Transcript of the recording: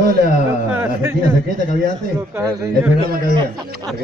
La Argentina Secreta que había antes? El programa que había.